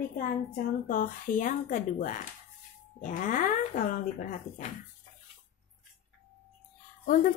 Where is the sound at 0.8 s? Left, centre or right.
Left.